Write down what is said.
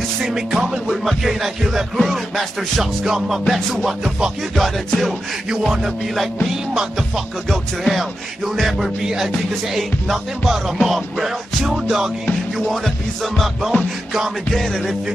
You see me coming with my K9 killer crew. Master Shock's got my back, so what the fuck you gonna do? You wanna be like me, motherfucker, go to hell. You'll never be a G 'cause you ain't nothing but a mongrel. Chill doggy, you want a piece of my bone? Come and get it if you